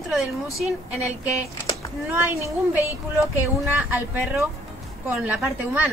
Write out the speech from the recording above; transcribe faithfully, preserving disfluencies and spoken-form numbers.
Del mushing en el que no hay ningún vehículo que una al perro con la parte humana.